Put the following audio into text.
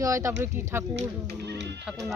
হয়, তারপরে কি ঠাকুর ঠাকুর।